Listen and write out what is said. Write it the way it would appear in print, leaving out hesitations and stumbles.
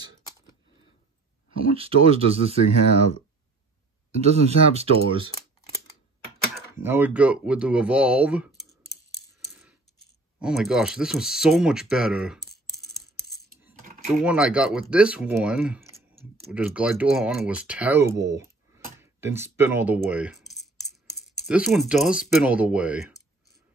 How much stars does this thing have? It doesn't have stars. Now we go with the Revolve. Oh my gosh, this one's so much better. The one I got with this one, which is Glidoler on it, was terrible. Didn't spin all the way. This one does spin all the way.